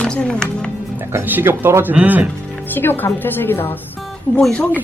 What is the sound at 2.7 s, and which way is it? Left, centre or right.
A woman's voice, left.